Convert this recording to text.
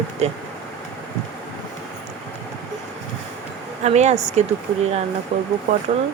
আমি আজকে দুপুরে রান্না করব পটল।